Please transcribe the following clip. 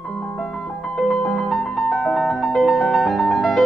(no speech)